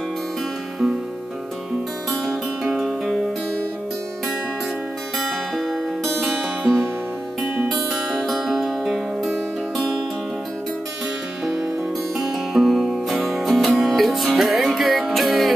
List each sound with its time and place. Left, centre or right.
2.6 s music: centre
6.2 s music: centre
11.4 s music: centre